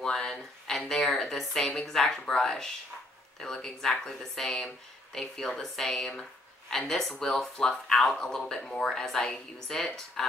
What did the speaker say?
One, and they're the same exact brush. They look exactly the same. They feel the same. And this will fluff out a little bit more as I use it.